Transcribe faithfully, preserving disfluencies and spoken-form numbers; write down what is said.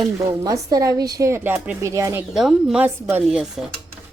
બહુ મસ્ત આવી છે, એટલે આપણી બિરયાની એકદમ મસ્ત બની જશે.